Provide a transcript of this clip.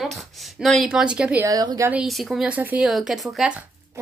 Non, il est pas handicapé. Regardez ici combien ça fait 4 x 4.